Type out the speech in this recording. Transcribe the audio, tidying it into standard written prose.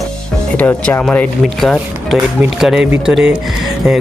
এটা হচ্ছে আমার অ্যাডমিট কার্ড। তো অ্যাডমিট কার্ডের ভিতরে।